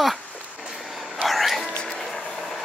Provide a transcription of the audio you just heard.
All right.